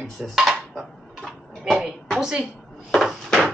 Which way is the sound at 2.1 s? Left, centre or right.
Centre.